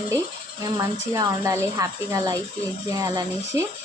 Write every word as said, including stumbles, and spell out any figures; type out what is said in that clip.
మేము మంచిగా ఉండాలి, హ్యాపీగా లైఫ్ లీడ్ చేయాలనేసి.